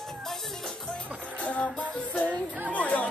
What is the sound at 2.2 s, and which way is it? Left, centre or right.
Music, left.